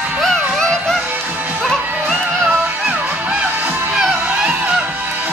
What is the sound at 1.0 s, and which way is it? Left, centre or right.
Music, right.